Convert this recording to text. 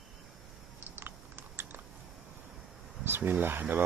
Bismillah.